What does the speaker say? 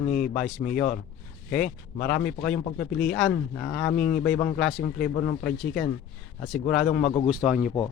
Ni Vice Mayor. Okay? Marami po kayong pagpipilian na aming iba-ibang klaseng flavor ng fried chicken at siguradong magugustuhan niyo po.